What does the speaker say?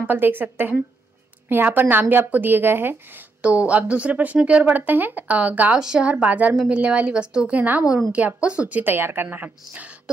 देख सकते हैं, यहाँ पर नाम भी आपको दिए गए हैं। तो अब दूसरे प्रश्न की ओर बढ़ते हैं। गांव, शहर, बाजार में मिलने वाली वस्तुओं के नाम और उनकी आपको सूची तैयार करना है। तो।